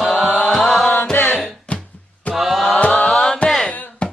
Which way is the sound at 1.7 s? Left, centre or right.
Left.